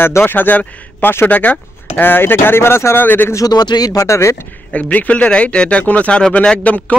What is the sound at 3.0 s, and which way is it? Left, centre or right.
Speech, left.